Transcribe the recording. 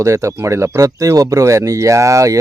ಯಾವುದೇ ತಪ್ಪು ಮಾಡಿಲ್ಲ. ಪ್ರತಿಯೊಬ್ಬರು ನೀ.